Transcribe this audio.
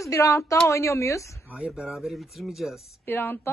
Bir round daha oynuyor muyuz? Hayır, berabere bitirmeyeceğiz. Bir round daha.